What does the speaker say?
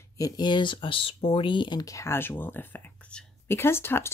It is a sporty and casual effect. Because